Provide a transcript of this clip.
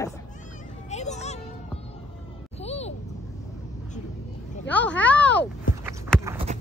Yo, help!